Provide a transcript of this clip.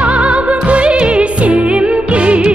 阮开心机。